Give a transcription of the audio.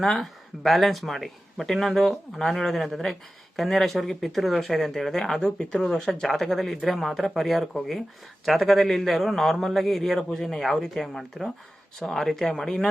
Balance ಮಾಡಿ. But ಇನ್ನೊಂದು ನಾನು ಹೇಳೋದೇನಂತಂದರೆ, ಕನ್ಯಾ ರಾಶಿಯವರಿಗೆ ಪಿತೃದೋಷ ಇದೆ ಅಂತ ಹೇಳಿದೆ. ಅದು ಪಿತೃದೋಷ ಜಾತಕದಲ್ಲಿ ಇದ್ದರೆ ಮಾತ್ರ ಪರಿಹಾರಕ್ಕೆ ಹೋಗಿ. ಜಾತಕದಲ್ಲಿ ಇಲ್ಲದೆ ಇರೋ ನಾರ್ಮಲ್ಲಾಗಿ ಹಿರಿಯರ ಪೂಜೆನ ಯಾವ ರೀತಿಯಾಗಿ ಮಾಡ್ತೀರೋ ಸೊ ಆ ರೀತಿಯಾಗಿ ಮಾಡಿ. ಇನ್ನೊಂದು.